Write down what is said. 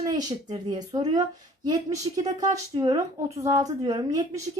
Eşittir diye soruyor. 72'de kaç diyorum? 36 diyorum. 72.